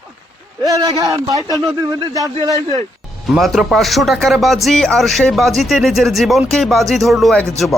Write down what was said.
এ দেখেন ভাইটা নদীর মধ্যে জাপ দিয়ে লাগছে। মাত্র 500 টাকার বাজি, আর সেই বাজিতে নিজের জীবনকেই বাজি ধরল এক যুবক।